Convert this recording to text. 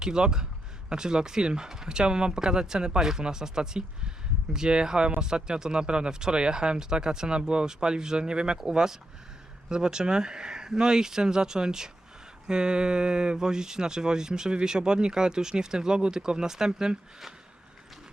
Vlog, znaczy vlog, film. Chciałbym wam pokazać ceny paliw u nas na stacji. Gdzie jechałem ostatnio, to naprawdę wczoraj jechałem, to taka cena była już paliw, że nie wiem jak u was. Zobaczymy. No i chcę zacząć wozić, znaczy wozić, muszę wywieźć obornik, ale to już nie w tym vlogu, tylko w następnym.